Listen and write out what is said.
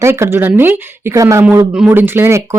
ఇక్కడ చూడండి, ఇక్కడ మనం 3 ఇంచులు ఏమైనా ఎక్కువ.